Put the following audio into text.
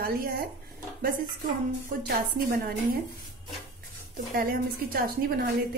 लिया है, बस इसको हमको चाशनी बनानी है। तो पहले हम इसकी चाशनी बना लेते।